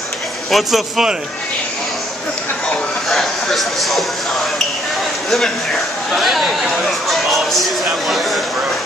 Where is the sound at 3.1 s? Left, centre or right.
Centre.